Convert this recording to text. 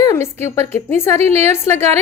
हम इसके ऊपर कितनी सारी लेयर्स लगा रहे हैं।